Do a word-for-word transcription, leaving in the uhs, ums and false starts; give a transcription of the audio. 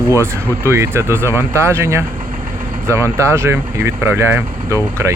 Воз готується до завантаження. Завантажуємо і відправляємо до України.